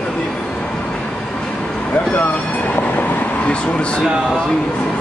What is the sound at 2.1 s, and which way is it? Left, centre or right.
Train, left.